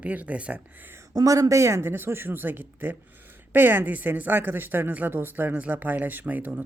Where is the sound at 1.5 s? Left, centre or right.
Right.